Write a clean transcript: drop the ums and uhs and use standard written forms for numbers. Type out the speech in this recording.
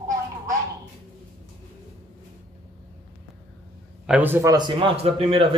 Aí você fala assim, Marcos, da primeira vez.